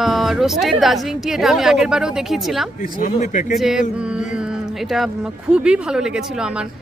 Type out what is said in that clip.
Roasted Darjeeling টি, এটা আমি আগের বারও দেখিয়েছিলাম যে এটা খুবই ভালো লেগেছিল আমার।